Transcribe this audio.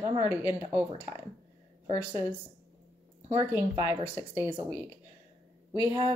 I'm already into overtime versus working 5 or 6 days a week. We have